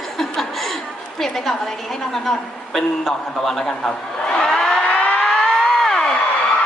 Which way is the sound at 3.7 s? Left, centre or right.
Centre.